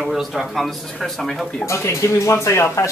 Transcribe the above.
Wheels.com, this is Chris. How may I help you? Okay, give me 1 second. I'll pass.